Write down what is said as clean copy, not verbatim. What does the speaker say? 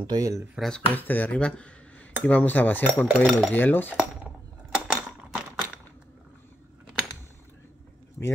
Todo el frasco este de arriba. Y vamos a vaciar con todos los hielos. Mira.